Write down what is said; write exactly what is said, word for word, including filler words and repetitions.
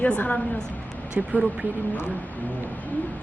네가 사람이라서. 제 프로필입니다.